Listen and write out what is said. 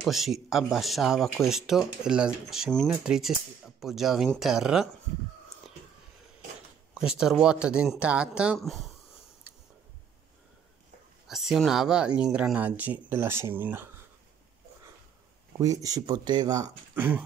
Si abbassava questo e la seminatrice si appoggiava in terra. Questa ruota dentata azionava gli ingranaggi della semina. Qui si poteva